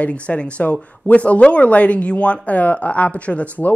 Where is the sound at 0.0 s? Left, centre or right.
Left.